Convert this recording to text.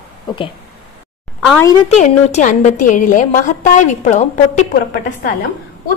Okay, 1857 മഹത്തായ വിപ്ലവം പൊട്ടിപ്പുറപ്പെട്ട സ്ഥലം.